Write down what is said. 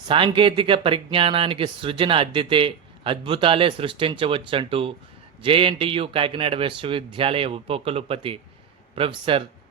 సాంకేతిక పరిజ్ఞానానికి సృజన అద్దితే అద్భుతాలే సృష్టించవచ్చంటూ జేఎన్టీయూ కాకినాడ విశ్వవిద్యాలయ ఉపకులపతి ప్రొఫెసర్.